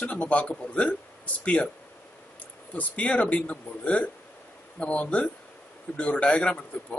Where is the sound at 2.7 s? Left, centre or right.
Left.